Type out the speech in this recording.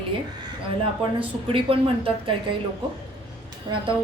याला आपण सुकडी पण म्हणतात काही काही लोक, पण आता.